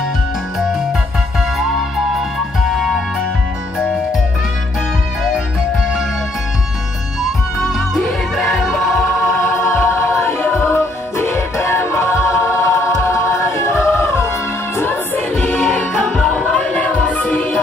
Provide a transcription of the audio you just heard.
Jipe moyo, jipe moyo, tusilie kama wale wasio.